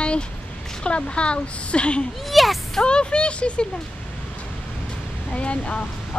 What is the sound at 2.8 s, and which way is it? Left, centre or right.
Speech, left.